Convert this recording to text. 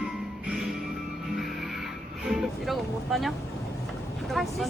이러고 못 다녀? 할 수.